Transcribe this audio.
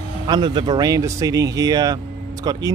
Under the veranda seating here, it's got